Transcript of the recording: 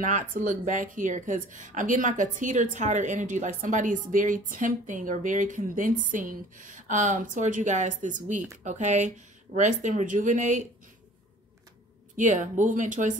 Not to look back here, because I'm getting like a teeter-totter energy, like somebody is very tempting or very convincing towards you guys this week, okay? Rest and rejuvenate. Yeah, movement, choices.